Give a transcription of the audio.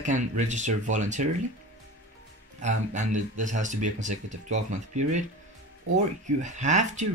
Can register voluntarily, and this has to be a consecutive 12-month period, or you have to